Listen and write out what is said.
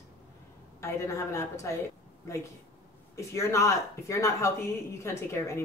I didn't have an appetite. Like, if you're not healthy, you can't take care of any.